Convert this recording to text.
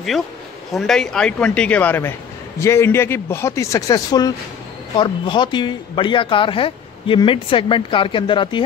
Review Hyundai i20 के बारे में। ये इंडिया की बहुत ही सक्सेसफुल और बहुत ही बढ़िया कार है। ये mid segment car के अंदर आती है।